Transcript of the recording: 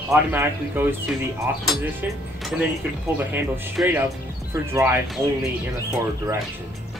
Automatically goes to the off position, and then you can pull the handle straight up for drive only in the forward direction.